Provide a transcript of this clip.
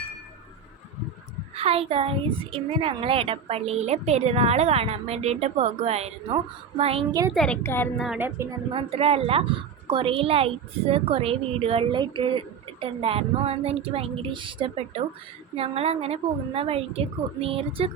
Hi guys, ഇന്ന് ഞങ്ങൾ ഇടപ്പള്ളിയിൽ പെരുന്നാൾ കാണാൻ വേണ്ടിയിട്ട് പോകുമായിരുന്നു. ഭയങ്കര തിരക്കായിരുന്നു അവിടെ. പിന്നെ അത് മാത്രമല്ല, കുറേ ലൈറ്റ്സ് കുറേ വീടുകളിൽ ഇട്ടിട്ടുണ്ടായിരുന്നു. അതെനിക്ക് ഭയങ്കര ഇഷ്ടപ്പെട്ടു. ഞങ്ങളങ്ങനെ പോകുന്ന വഴിക്ക് നേർച്ച.